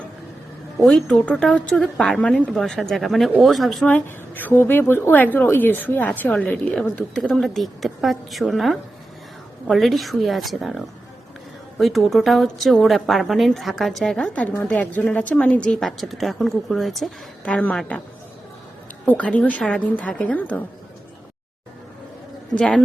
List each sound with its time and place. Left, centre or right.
0.8 s a woman's voice: centre
1.8 s a woman's voice: centre
3.8 s a woman's voice: centre
7.1 s a woman's voice: centre
14.3 s a woman's voice: centre
15.8 s a woman's voice: centre
17.4 s a woman's voice: centre
19.0 s a woman's voice: centre
22.5 s a woman's voice: centre